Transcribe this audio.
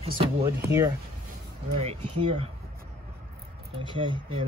Piece of wood here, right here. Okay, and